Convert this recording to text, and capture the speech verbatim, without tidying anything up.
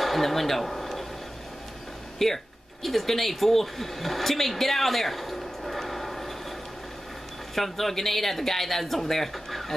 In the window. Here, eat this grenade, fool! Teammate, get out of there! Trying to throw a grenade at the guy that's over there.